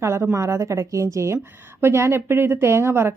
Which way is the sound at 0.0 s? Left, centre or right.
Right.